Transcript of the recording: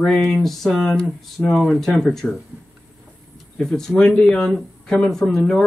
Rain, sun, snow, and temperature. If it's windy on coming from the north,